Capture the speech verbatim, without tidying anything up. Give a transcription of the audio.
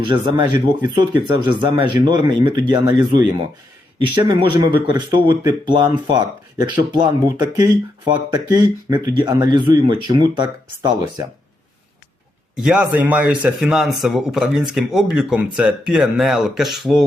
Вже за межі двох відсотків, це вже за межі норми, і ми тоді аналізуємо. І ще ми можемо використовувати план-факт. Якщо план був такий, факт такий, ми тоді аналізуємо, чому так сталося. Я займаюся фінансово-управлінським обліком, це P and L, cash flow.